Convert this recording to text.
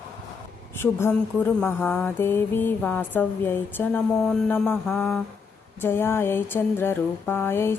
శుభం కురు మహాదేవి వాసవ్యై చ నమో నమః. జయాయై చంద్రరూపాయై.